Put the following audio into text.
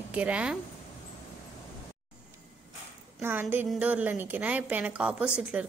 நிற்கிறேன். நான் வந்து இன்டோரில் நிற்கிறேன். இப்போ எனக்கு ஆப்போசிட்டில்.